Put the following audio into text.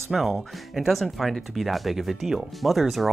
Smell and doesn't find it to be that big of a deal. Mothers are